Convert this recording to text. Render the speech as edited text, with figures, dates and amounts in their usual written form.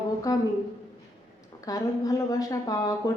বোকামি। কারোর ভালোবাসা পাওয়া।